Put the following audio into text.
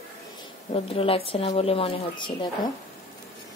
রৌদ্র লাগছে না বলে মনে হচ্ছে, দেখো।